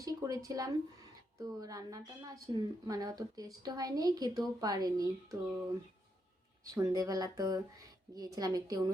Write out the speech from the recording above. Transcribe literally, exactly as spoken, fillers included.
করেছিলাম। তো রান্নাটা না মানে অত টেস্টও হয়নি, খেতেও পারেনি। তো সন্ধেবেলা তো গিয়েছিলাম একটি।